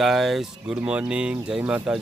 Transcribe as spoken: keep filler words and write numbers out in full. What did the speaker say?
Guys, good morning, Jay Mataji.